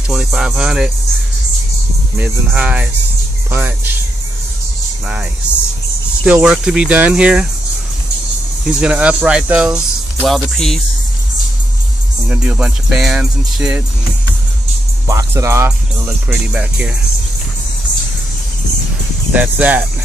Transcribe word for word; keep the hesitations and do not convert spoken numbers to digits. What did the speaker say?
twenty-five hundred. Mids and highs. Punch. Nice. Still work to be done here. He's gonna upright those, weld a piece. I'm gonna do a bunch of fans and shit and box it off. It'll look pretty back here. That's that.